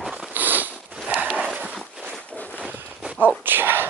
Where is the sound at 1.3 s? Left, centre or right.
Right.